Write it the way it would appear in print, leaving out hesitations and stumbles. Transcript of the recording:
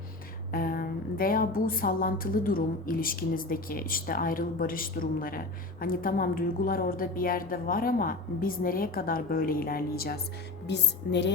Veya bu sallantılı durum ilişkinizdeki işte ayrıl barış durumları. Hani tamam, duygular orada bir yerde var ama biz nereye kadar böyle ilerleyeceğiz? Biz nereye